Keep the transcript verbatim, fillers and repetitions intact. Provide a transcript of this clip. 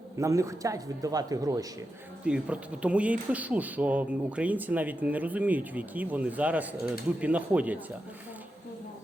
Нам не хочуть віддавати гроші. І про- Тому я і пишу, що українці навіть не розуміють, в якій вони зараз е, дупі знаходяться.